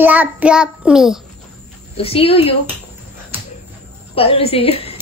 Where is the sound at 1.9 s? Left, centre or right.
Centre.